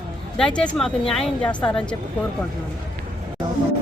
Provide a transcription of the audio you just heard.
దయచేసి మాకు న్యాయం చేస్తారని చెప్పి కోరుకుంటున్నాను.